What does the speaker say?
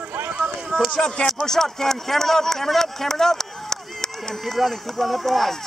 Push up, Cam, push up, Cam. Cameron up, Cameron up, Cameron up. Cam, keep running up the line.